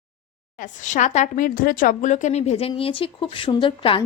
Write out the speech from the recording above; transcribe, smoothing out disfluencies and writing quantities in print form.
ব্যাস, 7-8 মিনিট ধরে চপগুলোকে আমি ভেজে নিয়েছি, খুব সুন্দর ক্রাঞ্চ।